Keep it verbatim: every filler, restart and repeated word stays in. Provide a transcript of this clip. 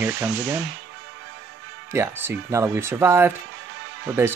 Here it comes again. Yeah, see, now that we've survived, we're basically